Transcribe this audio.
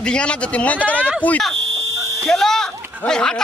ध्यान जते मन त करे जे पुई खेला।